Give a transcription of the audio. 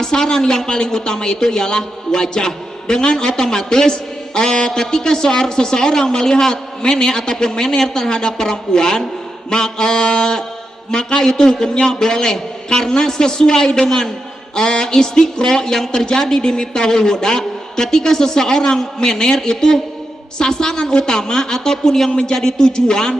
Sasaran yang paling utama itu ialah wajah. Dengan otomatis ketika seseorang melihat mene ataupun mener terhadap perempuan, maka itu hukumnya boleh, karena sesuai dengan istiqro yang terjadi di Miftahul Huda. Ketika seseorang mener itu sasaran utama ataupun yang menjadi tujuan.